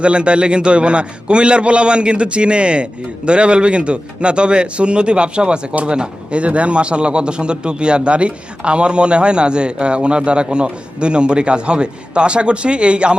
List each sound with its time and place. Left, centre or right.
0.0 s a man's voice: right